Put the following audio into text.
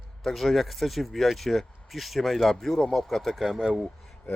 Także jak chcecie, wbijajcie, piszcie maila biuro@tkmeu.